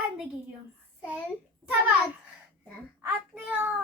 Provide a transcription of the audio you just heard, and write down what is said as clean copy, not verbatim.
Ben de geliyorum. Sen. Tamam. Atlıyor.